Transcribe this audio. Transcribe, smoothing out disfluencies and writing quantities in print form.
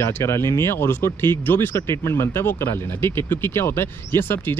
जांच करा लेनी है और उसको ठीक जो भी उसका ट्रीटमेंट बनता है वो करा लेना, ठीक है। क्योंकि क्या होता है ये सब चीज़ें।